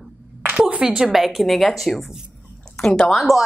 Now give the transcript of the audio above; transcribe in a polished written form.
Por feedback negativo. Então agora